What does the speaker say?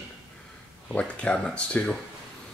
I like the cabinets too.